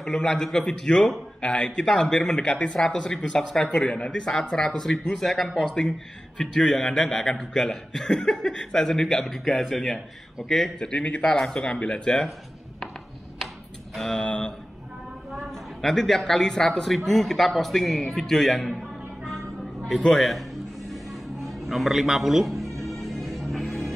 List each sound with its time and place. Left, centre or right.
0.0 s a man's voice: centre
10.9 s speech: centre
13.9 s speech: centre
15.8 s a man's voice: centre
20.0 s music: centre